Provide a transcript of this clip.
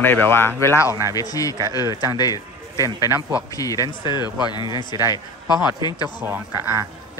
ได้แบบว่าเวลาออกหน้าเวทีก็จั่งได้เต้นไปนำพวกพี่แดนเซอร์ พวกหยังจั่งซี้ได้ พอฮอดเพลงเจ้าของก็